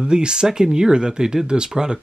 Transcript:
The second year that they did this product.